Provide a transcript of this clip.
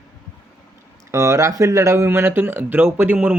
Rafale लढाऊ विमानातून द्रौपदी मुर्मू.